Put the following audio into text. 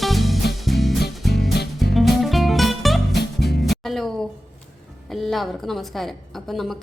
Hello, എല്ലാവർക്കും നമസ്കാരം. അപ്പം നമുക്ക്